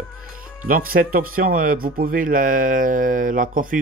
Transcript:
Donc cette option, vous pouvez la configurer.